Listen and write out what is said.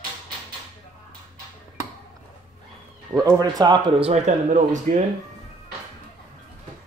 We're over the top, but it was right down the middle. It was good.